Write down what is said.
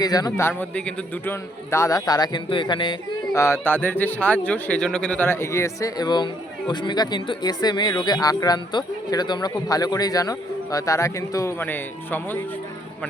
জানো, তার মধ্যে কিন্তু দুজন দাদা তারা কিন্তু এখানে তাদের যে সাহায্য সেজন্য কিন্তু তারা এগিয়ে এসেছে। এবং অস্মিকা কিন্তু SMA রোগে আক্রান্ত, সেটা তোমরা খুব ভালো করেই জানো। তারা কিন্তু মানে।